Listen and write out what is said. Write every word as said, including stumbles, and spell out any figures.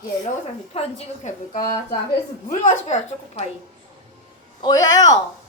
옐로우 상식 편지극해볼까? 자, 그래서 물 마시고요, 초코파이. 어, 야야.